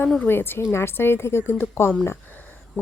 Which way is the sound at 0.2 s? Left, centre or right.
Left.